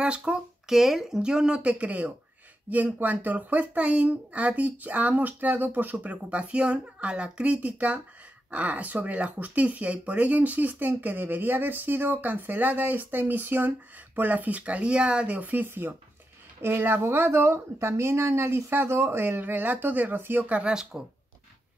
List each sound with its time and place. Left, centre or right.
0.0 s speech: right
0.7 s speech: centre
1.6 s speech: right
20.4 s speech: right